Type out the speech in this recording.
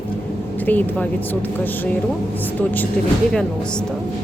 3,2% жиру, 104,90.